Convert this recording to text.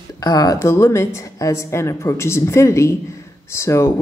The limit as n approaches infinity, so